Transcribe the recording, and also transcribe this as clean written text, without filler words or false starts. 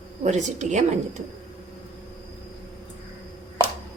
ஒரு சிட்டிகை மஞ்சத்தூள்.